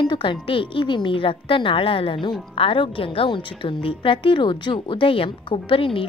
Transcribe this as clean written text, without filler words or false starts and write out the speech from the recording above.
ఎందుకంటే ఇవి మీ రక్త నాళాలను ఆరోగ్యంగా ఉంచుతుంది. ప్రతిరోజు ఉదయం కొబ్బరి నీళ్లు.